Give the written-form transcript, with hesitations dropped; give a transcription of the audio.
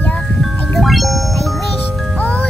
I wish all.